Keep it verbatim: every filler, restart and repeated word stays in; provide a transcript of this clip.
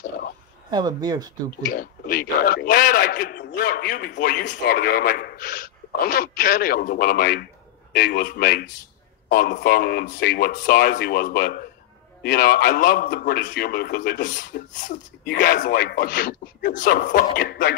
Have a beer, stupid. Okay. Lee I'm glad I could thwart you before you started it. I'm like, I'm not kidding. I was one of my English mates on the phone and see what size he was, but you know, I love the British humor because they just, you guys are like fucking, so fucking like.